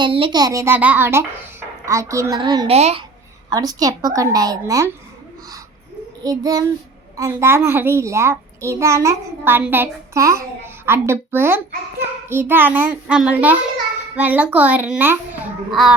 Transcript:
എല്ല് കയറിയതാണ്. അവിടെ കിണറുണ്ട്, അവിടെ സ്റ്റെപ്പൊക്കെ ഉണ്ടായിരുന്നു. ഇത് എന്താണെന്നറിയില്ല. ഇതാണ് പണ്ടത്തെ അടുപ്പ്. ഇതാണ് നമ്മളുടെ വെള്ളം കോരുന്ന.